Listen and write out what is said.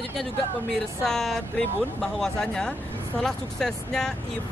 Selanjutnya juga pemirsa Tribun, bahwasanya setelah suksesnya